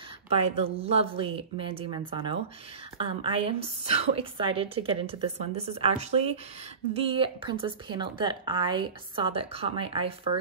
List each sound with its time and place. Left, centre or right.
0.3 s speech: centre